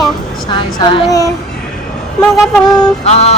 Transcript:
ใช่ใช่ มันก็ต้อง อ๋อ